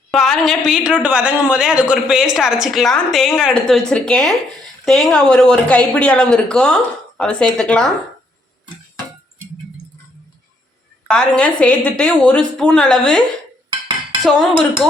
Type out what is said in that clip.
பாருங்கள், பீட்ரூட் வதங்கும் போதே அதுக்கு ஒரு பேஸ்ட் அரைச்சிக்கலாம். தேங்காய் எடுத்து வச்சுருக்கேன். தேங்காய் ஒரு கைப்பிடி அளவு இருக்கும், அதை சேர்த்துக்கலாம். பாருங்க, சேர்த்துட்டு ஒரு ஸ்பூன் அளவு சோம்பு இருக்கும்.